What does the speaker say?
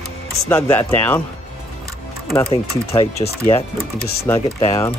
Snug that down. Nothing too tight just yet, but you can just snug it down.